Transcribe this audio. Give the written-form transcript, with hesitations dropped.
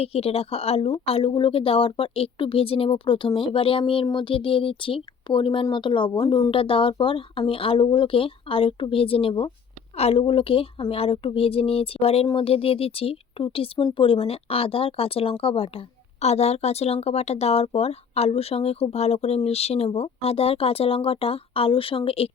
কেটে রাখা আলুগুলোকে দেওয়ার পর একটু ভেজে নেব প্রথমে। এবারে আমি এর মধ্যে দিয়ে দিচ্ছি পরিমাণ মতো লবণ। নুনটা দেওয়ার পর আমি আলুগুলোকে আর একটু ভেজে নেব। আলুগুলোকে আমি আর একটু ভেজে নিয়েছি। এবার এর মধ্যে দিয়ে দিচ্ছি 2 স্পুন পরিমাণে আদা আর কাঁচা লঙ্কা বাটা। আদা আর কাঁচা লঙ্কা বাটা দেওয়ার পর আলুর সঙ্গে খুব ভালো করে মিশিয়ে নেব। আদা আর কাঁচা লঙ্কাটা আলুর সঙ্গে।